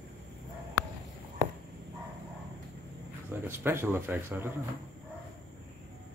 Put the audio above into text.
It's like a special effects, I don't know.